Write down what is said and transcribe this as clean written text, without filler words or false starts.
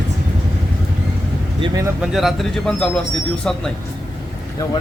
ही मेहनत म्हणजे रात्रीची पण चालू असते, दिवसात नाही. या.